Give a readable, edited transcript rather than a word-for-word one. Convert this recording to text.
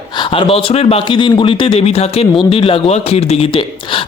আর বছরের বাকি দিনগুলিতে দেবী থাকেন মন্দির লাগোয়া ক্ষীরদিঘিতে।